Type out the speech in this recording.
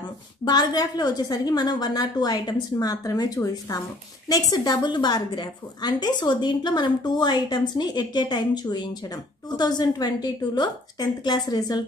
Bar గ్రాఫ్లో వచ్చేసరికి మనం 1 or 2 items మాత్రమే చూపిస్తాము. Next double bar graph అంటే సో దీంట్లో మనం 2 ఐటమ్స్ని at a time చూపించడం. 2022లో 10th class result.